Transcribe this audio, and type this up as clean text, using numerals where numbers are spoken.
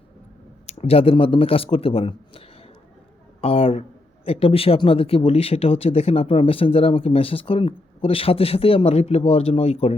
যাদের মাধ্যমে কাজ করতে পারেন। আর একটা বিষয় আপনাদেরকে বলি, সেটা হচ্ছে দেখেন আপনারা মেসেঞ্জারে আমাকে মেসেজ করেন, করে সাথে সাথেই আমার রিপ্লাই পাওয়ার জন্য করেন।